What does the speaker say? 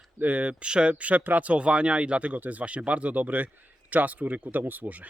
przepracowania i dlatego to jest właśnie bardzo dobry czas, który ku temu służy.